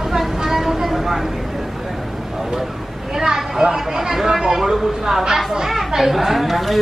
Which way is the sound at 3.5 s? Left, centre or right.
Centre.